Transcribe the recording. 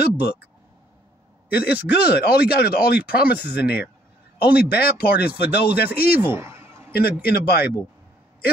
Book. It's good. All he got is all these promises in there. Only bad part is for those that's evil in the Bible.